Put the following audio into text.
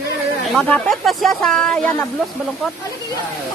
Maghapit pa siya sa Yanablos, Balungkot.